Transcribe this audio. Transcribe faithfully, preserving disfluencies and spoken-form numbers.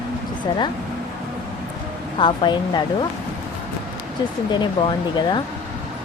చూసారా, హాఫ్ అయిందాడు. చూస్తుంటేనే బాగుంది కదా.